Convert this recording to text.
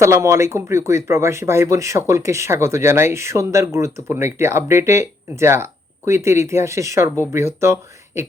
আসসালামু আলাইকুম প্রিয় কুয়েত প্রবাসী ভাই বোন, সকলকে স্বাগত জানাই সন্ধ্যার গুরুত্বপূর্ণ একটি আপডেটে, যা কুয়েতের ইতিহাসের সর্ববৃহৎ।